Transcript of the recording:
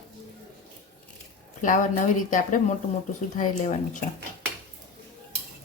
Flower નવી રીતે આપણે મોટું મોટું સુધારી લેવાનું છે.